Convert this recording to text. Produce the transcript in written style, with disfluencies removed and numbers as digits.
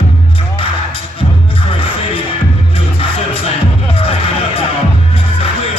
Detroit City, Guilty Simpson. Back it up, y'all.